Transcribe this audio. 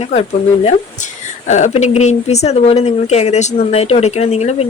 കുഴപ്പമൊന്നുമില്ല. പിന്നെ green peas അതുപോലെ നിങ്ങൾക്ക് ഏകദേശം നന്നായിട്ട് ഉടയ്ക്കണമെങ്കിൽ പിന്നെ.